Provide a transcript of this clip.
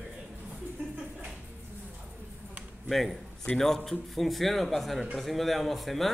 Venga, si no funciona no pasa nada. El próximo día vamos a hacer más.